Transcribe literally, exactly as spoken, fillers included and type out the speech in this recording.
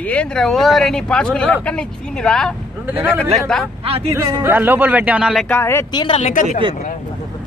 ఏంద్రా ఓరే నీ పాసుకుని లెక్క నీ తీనిరా. లోపల పెట్టావు నా లెక్క. ఏ తీనరా లెక్క.